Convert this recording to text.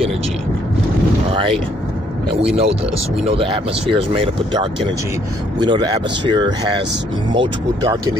Energy. All right? And we know this. We know the atmosphere is made up of dark energy. We know the atmosphere has multiple dark energy.